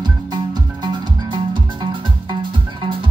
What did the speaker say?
(no speech)